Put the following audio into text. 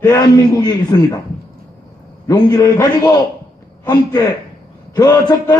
대한민국이 있습니다. 용기를 가지고 함께 저 적들.